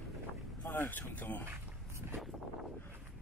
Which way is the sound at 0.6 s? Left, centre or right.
Left.